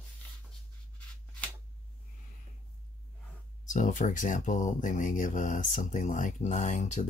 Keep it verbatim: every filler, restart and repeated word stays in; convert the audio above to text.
So for example, they may give us something like nine to